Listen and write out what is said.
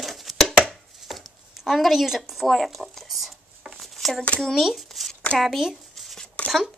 I'm going to use it before I upload this. We have a Goomy, Krabby, Pump.